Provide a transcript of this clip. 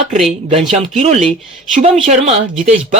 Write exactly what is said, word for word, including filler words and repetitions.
Thackeray, Ghanshyam Kirole, Shubham Sharma, Jitesh.